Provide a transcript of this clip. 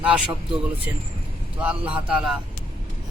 না শব্দ বলেছেন। তো আল্লাহ তাআলা।